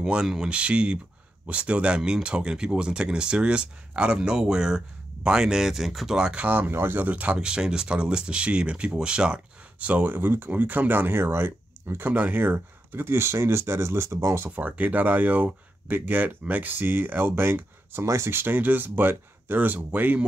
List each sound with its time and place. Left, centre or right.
0.0 s speech: centre
6.1 s speech: centre
6.4 s speech: right
6.7 s speech: right
7.0 s speech: right
7.3 s speech: centre
10.1 s speech: right
14.5 s speech: right
18.0 s speech: right
18.3 s speech: right